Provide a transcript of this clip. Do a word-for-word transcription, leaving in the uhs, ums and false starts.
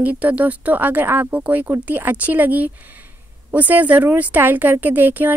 तो दोस्तों, अगर आपको कोई कुर्ती अच्छी लगी उसे ज़रूर स्टाइल करके देखें और।